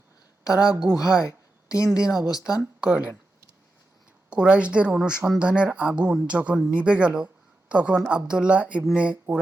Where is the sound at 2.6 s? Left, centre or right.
Right.